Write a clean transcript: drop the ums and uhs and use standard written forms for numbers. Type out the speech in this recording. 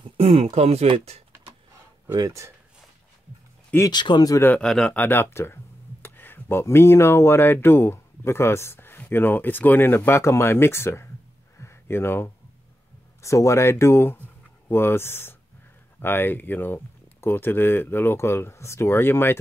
Comes with each comes with an adapter. But me now, what I do, because you know it's going in the back of my mixer, you know. So what I do was I, you know, go to the local store. You might